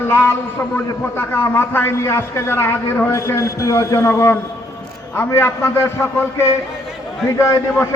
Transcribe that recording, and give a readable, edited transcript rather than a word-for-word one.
লাল সবুজ পতাকা মাথায় নিয়ে আজকে যারা হাজির হয়েছেন, প্রিয় জনগণ, আমি আপনাদের সকলকে বিজয় দিবসে।